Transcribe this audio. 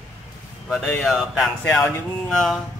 Và đây càng xe những.